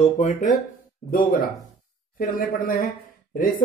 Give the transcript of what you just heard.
2.2 ग्राम। फिर हमने पढ़ना है रेशम।